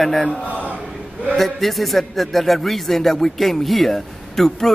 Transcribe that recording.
And then this is the reason that we came here to.